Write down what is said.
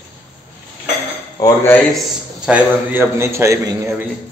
और गाइस चाय बन रही है, अपनी चाय पियेंगे अभी।